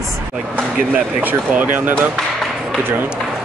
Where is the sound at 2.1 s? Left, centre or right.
Centre.